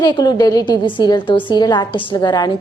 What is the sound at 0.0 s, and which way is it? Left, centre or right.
A woman's voice, centre.